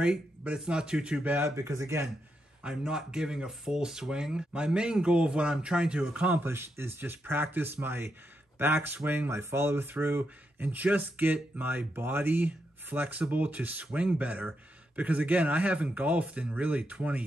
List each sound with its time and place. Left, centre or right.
0.0 s speech: centre